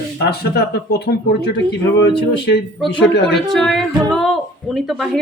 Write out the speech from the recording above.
তার সাথে আপনার প্রথম পরিচয়টা কিভাবে হয়েছিল সেই প্রথম বিষয়টা আগে। পরিচয় হলো, উনি তো বাহিরে।